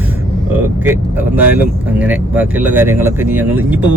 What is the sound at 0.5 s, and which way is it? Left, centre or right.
Speech, centre.